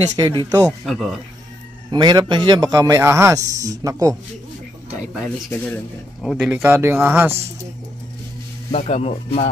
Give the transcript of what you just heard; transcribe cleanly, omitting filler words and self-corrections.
Kayo dito. Opo. Mahirap kasi siya, baka may ahas. Nako. Kaya ipaalis ka na lang. Oh, delikado yung ahas. Baka mo.